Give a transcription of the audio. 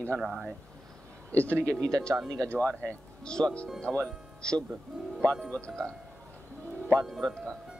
ईंधन रहा है। स्त्री के भीतर चांदनी का ज्वार है, स्वच्छ, धवल, शुभ्र, पातिव्रत का।